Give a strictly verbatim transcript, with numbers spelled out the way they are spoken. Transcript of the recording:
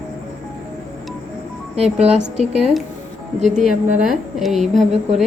এই প্লাস্টিকের যদি আপনারা এইভাবে করে।